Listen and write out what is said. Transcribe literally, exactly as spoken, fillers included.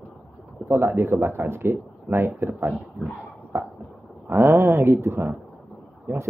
Kita tolak dia ke belakang sikit, naik ke depan. Ni, nampak? Ha, gitu ha. Dia masuk.